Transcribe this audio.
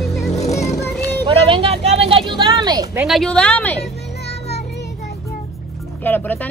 Pero venga acá, venga a ayudarme. Venga a ayudarme. Claro, pero esta